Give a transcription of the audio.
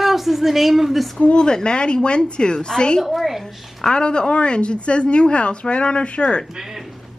House is the name of the school that Maddie went to. See? Otto the Orange. Otto the Orange. It says Newhouse right on her shirt. Maddie.